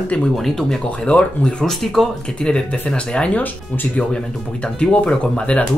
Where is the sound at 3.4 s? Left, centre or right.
Left.